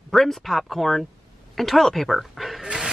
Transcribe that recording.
Brim's popcorn, and toilet paper.